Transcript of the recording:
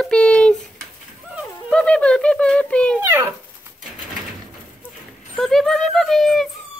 Puppies. Puppy, puppy, puppy. Puppy, puppy, puppies.